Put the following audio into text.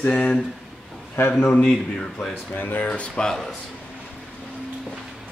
And have no need to be replaced, man. They're spotless.